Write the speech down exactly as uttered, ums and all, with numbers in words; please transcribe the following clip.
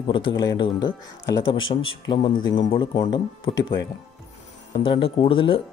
പുറത്തു കളയേണ്ടതുണ്ട്. അല്ലാത്ത പക്ഷം ശുക്ലം വന്ന് തിങ്ങുമ്പോൾ കോണ്ടം പൊട്ടിപ്പോയേക്കാം. പന്ത്രണ്ട്, കൂടുതൽ.